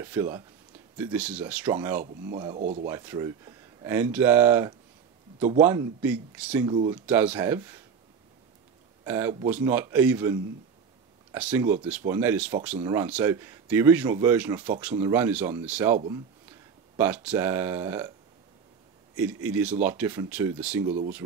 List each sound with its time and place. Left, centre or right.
0.0 s speech: centre
2.3 s speech: centre
9.0 s speech: centre
19.1 s speech: centre